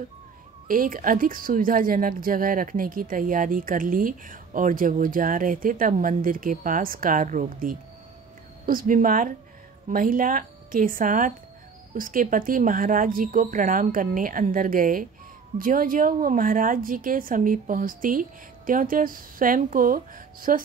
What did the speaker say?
एक अधिक सुविधाजनक जगह रखने की तैयारी कर ली और जब वो जा रहे थे तब मंदिर के पास कार रोक दी। उस बीमार महिला के साथ उसके पति महाराज जी को प्रणाम करने अंदर गए। ज्यों-ज्यों वो महाराज जी के समीप पहुंचती, त्यों-त्यों स्वयं को स्वस्थ।